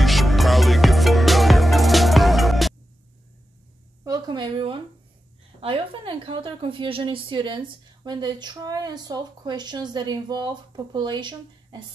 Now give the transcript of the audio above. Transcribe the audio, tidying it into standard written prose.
You should probably get familiar. Welcome everyone. I often encounter confusion in students when they try and solve questions that involve population and